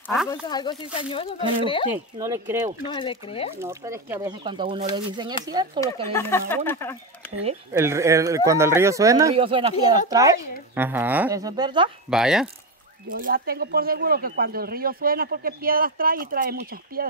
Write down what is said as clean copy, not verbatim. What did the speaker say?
¿Ah? Algo cizañoso, ¿no le cree? Usted, no le creo. ¿No le cree? No, pero es que a veces cuando a uno le dicen es cierto lo que le dicen a uno. ¿Sí? Cuando el río suena. El río suena, piedras trae. Ajá. Eso es verdad. Vaya. Yo ya tengo por seguro que cuando el río suena porque piedras trae y trae muchas piedras.